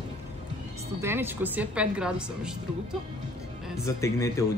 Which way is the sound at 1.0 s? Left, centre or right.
Centre.